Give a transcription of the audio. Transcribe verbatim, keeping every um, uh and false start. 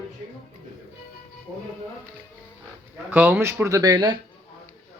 Kalmış burada beyler.